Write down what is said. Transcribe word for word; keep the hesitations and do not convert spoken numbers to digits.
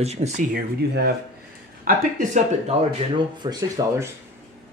As you can see here, we do have, I picked this up at Dollar General for six dollars.